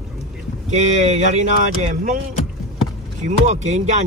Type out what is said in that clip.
Ces yog li no ces Hmoob tsis muaj kev ncaj.